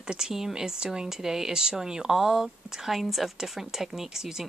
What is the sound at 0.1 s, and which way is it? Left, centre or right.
Speech, centre.